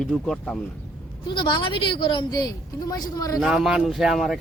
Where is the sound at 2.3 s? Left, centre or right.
Left.